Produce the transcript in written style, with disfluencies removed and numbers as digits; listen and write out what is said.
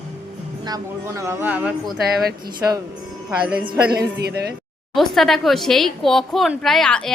না বলবো না বাবা, আবার কোথায় আবার কি সব ভায়োলেন্স ফাইলেন্স দিয়ে দেবে। অবস্থা দেখো, সেই কখন প্রায়।